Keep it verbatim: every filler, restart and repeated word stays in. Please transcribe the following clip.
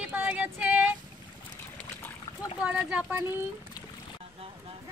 পাওয়া গেছে, খুব বড় জাপানি।